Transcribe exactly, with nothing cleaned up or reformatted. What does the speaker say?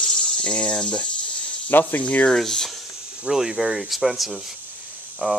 And nothing here is really very expensive. Uh,